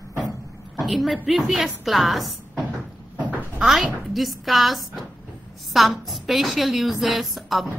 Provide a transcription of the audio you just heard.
In my previous class, I discussed some special uses of